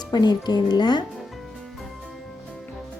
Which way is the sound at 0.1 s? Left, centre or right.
Left.